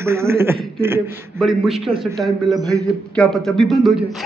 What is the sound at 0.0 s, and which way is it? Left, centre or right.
A man's voice, centre.